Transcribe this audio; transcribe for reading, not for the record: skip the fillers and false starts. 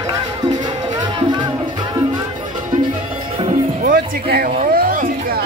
Chica, oh, chica.